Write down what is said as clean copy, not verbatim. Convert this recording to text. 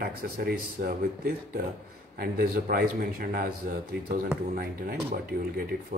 Accessories with it, and there's a price mentioned as 3299, but you will get it for